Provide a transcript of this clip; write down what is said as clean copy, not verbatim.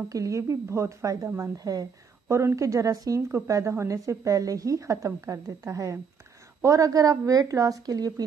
के लिए भी बहुत फ़ायदेमंद है और उनके जरासीम को पैदा होने से पहले ही ख़त्म कर देता है। और अगर आप वेट लॉस के लिए पीना।